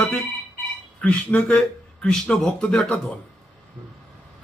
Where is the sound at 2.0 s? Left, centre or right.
Centre.